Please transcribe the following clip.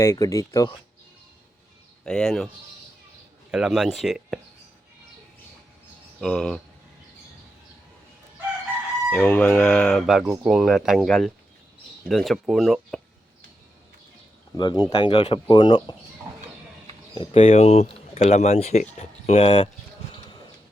Ko dito. Ayan oh. Kalamansi. Oh. Yung mga bago kong natanggal doon sa puno. Bagong tanggal sa puno. Ito yung kalamansi nga.